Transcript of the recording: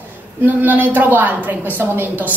Non ne trovo altre in questo momento.